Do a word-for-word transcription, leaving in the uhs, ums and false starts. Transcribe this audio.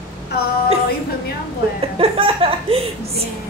Oh, you put me on blast. Damn.